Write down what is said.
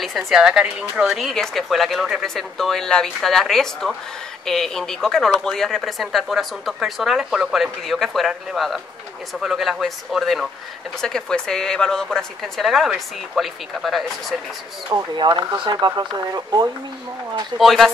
Licenciada Carilín Rodríguez, que fue la que lo representó en la vista de arresto, indicó que no lo podía representar por asuntos personales, por los cuales pidió que fuera relevada. Eso fue lo que la juez ordenó. Entonces, que fuese evaluado por asistencia legal a ver si cualifica para esos servicios. Ok, ahora entonces va a proceder hoy mismo a Hoy va a